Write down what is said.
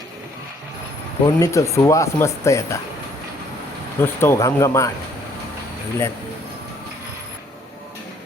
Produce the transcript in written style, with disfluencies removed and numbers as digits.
फोडणीचो सुवास मस्त येता, नुसतो घमघमाट सगळ्यात.